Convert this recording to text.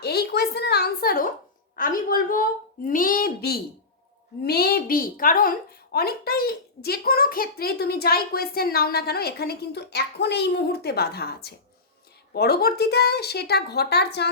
এই কোয়েশ্চেনের আনসারও আমি বলবো মে বি, কারণ অনেকটাই যে কোনো ক্ষেত্রেই তুমি যাই কোয়েশ্চেন নাও না কেন, এখানে কিন্তু এখন এই মুহূর্তে বাধা আছে, পরবর্তীতে সেটা ঘটার চান্স।